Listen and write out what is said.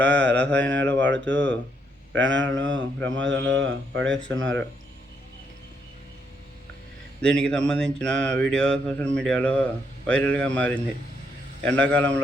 రసాయనాలు వాడుతూ ప్రాణాలను ప్రమాదంలో పడేస్తున్నారు. దీనికి సంబంధించిన వీడియో సోషల్ మీడియాలో వైరల్గా మారింది. ఎండాకాలంలో.